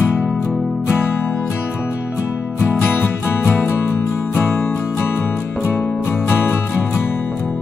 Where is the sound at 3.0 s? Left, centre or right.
Left.